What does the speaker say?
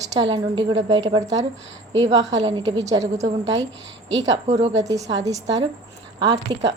కష్టాల నుండి కూడా బయటపడతారు. వివాహాలు అనేటివి జరుగుతూ ఉంటాయి. ఇక పురోగతి సాధిస్తారు. ఆర్థిక.